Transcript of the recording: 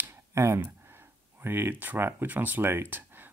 And we translate.